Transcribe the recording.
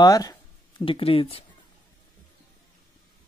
Decrease.